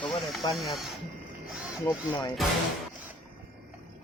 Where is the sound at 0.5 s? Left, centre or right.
Centre.